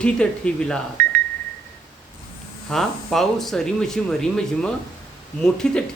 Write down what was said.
मुठीत ठेविला आता. हा पाऊस रिमझिम रिमझिम मुठीत.